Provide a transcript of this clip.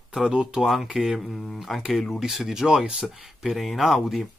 Tradotto anche l'Ulisse di Joyce per Einaudi.